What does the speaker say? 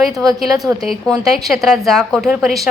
वकीलच होते. कोणत्याही क्षेत्रात जा, कठोर परिश्रम.